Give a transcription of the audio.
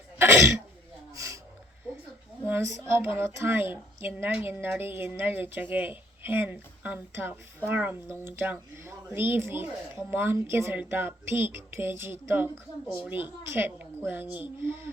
Once upon a time, 옛날 옛날에 옛날 옛적에. Hen, 암탉, farm, 농장, live with, 뭐뭐와 함께 살다, pig, 돼지, duck, 오리, cat, 고양이.